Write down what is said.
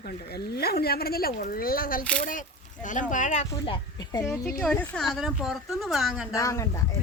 ഉണ്ട്. എല്ലാം ഉണ്ട്. ഞാൻ പറഞ്ഞില്ല, ഉള്ള സ്ഥലത്തൂടെ സ്ഥലം പാഴാക്കൂല. ചേച്ചിക്ക് ഒരു സാധനം പുറത്തുനിന്ന് വാങ്ങണ്ട. വാങ്ങണ്ട.